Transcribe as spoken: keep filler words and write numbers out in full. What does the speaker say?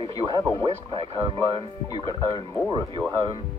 If you have a Westpac home loan, you can own more of your home.